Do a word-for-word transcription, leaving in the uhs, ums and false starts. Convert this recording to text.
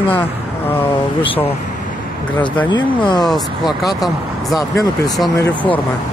Вышел гражданин с плакатом за отмену пенсионной реформы.